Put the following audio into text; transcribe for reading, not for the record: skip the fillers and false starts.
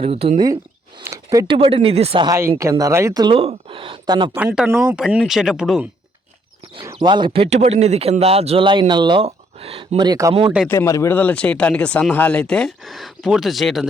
జరుగుతుంది. పెట్టుబడి నిధి సహాయం కింద రైతులు తన పంటను పండించేటప్పుడు వాళ్ళకి పెట్టుబడి నిధి కింద జూలై నెలలో మరి యొక్క అమౌంట్ అయితే మరి విడుదల చేయటానికి సన్నాహాలు అయితే పూర్తి చేయటం.